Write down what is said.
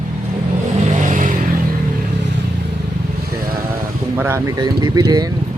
Kaya kung marami kayong bibilhin,